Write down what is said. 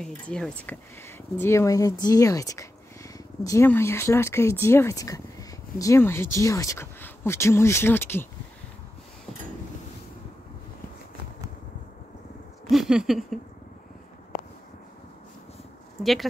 Девочка, где моя девочка? Где моя сладкая девочка? Где моя девочка? Ой, где мои сладкие? Где